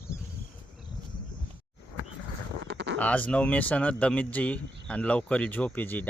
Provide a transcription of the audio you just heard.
आज नवमेसन दमित जी आणि लवकर झोपी जी.